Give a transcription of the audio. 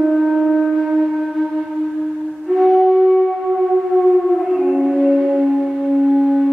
(no speech)